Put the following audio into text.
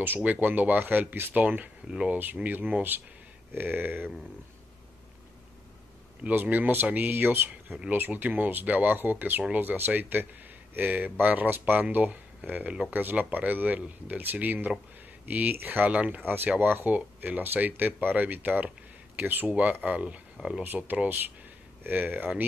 Sube cuando baja el pistón, los mismos anillos, los últimos de abajo que son los de aceite, van raspando lo que es la pared del cilindro y jalan hacia abajo el aceite para evitar que suba a los otros anillos.